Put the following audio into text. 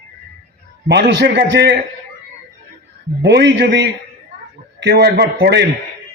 মানুষের কাছে বই যদি কেউ একবার পড়েন।